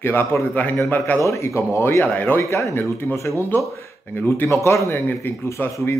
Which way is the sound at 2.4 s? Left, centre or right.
Left.